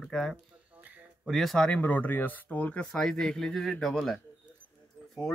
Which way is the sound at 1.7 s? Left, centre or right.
Left.